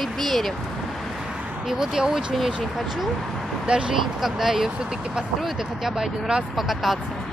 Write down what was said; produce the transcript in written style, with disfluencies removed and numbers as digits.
Берег. И вот я очень-очень хочу дожить, когда ее все-таки построят, и хотя бы один раз покататься.